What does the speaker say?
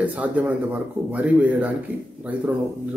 సాధ్యమైనంత వరకు వరి వేయడానికి రైతులను.